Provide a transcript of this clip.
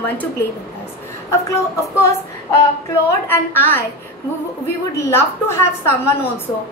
To play with us. Of course, Claude and I, we would love to have someone also.